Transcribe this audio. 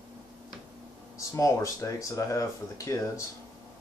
Smaller steaks that I have for the kids.